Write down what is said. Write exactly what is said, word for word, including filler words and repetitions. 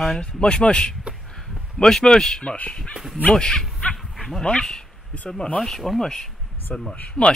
Mush mush. Mush mush. Mush. Mush. Mush. Mush? You said mush. Mush or mush? You said mush. Mush.